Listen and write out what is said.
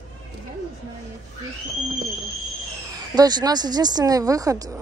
Я не знаю, я здесь не вижу. Дочь, у нас единственный выход.